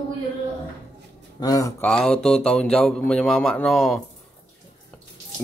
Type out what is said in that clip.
Nah, kau tuh tanggung jawab punya mama no.